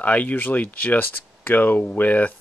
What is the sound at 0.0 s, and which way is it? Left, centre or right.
Speech, left.